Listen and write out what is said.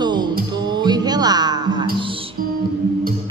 Soltou e relaxa.